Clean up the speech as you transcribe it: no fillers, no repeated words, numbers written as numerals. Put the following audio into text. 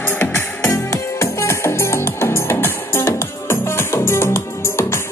(no speech)